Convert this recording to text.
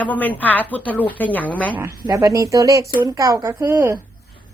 บ่แม่นพระพุทธรูปใช่หยังไหม ค่ะแล้วบัดนี้ตัวเลข09ก็คือ